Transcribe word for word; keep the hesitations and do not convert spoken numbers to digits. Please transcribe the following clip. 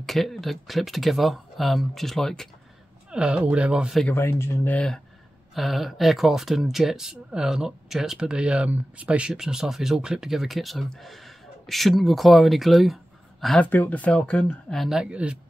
Kit that clips together, um, just like uh, all their other figure range and their uh, aircraft and jets, uh, not jets, but the um, spaceships and stuff is all clipped together kit, so it shouldn't require any glue. I have built the Falcon, and that is